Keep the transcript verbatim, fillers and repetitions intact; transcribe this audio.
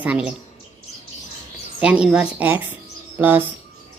हामीले। Tan inverse x plus.